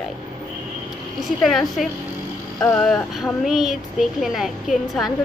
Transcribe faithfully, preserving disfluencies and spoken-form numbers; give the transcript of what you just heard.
इसी तरह से आ, हमें ये देख लेना है कि इंसान का।